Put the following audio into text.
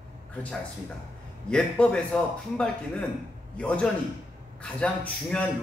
그렇지 않습니다. 예법에서 품밟기는 여전히 가장 중요한